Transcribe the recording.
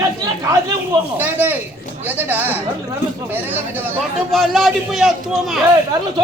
காதுலயே விடுவாங்க. டேய், டேய், எதடா? விரல விடுவாங்க. தொட்டு பால்லாம் அடிப்பையா தூமா. ஏய், விரல.